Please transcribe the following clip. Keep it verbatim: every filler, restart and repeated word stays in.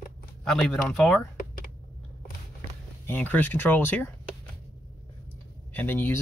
I leave it on far, and cruise control is here. And then you use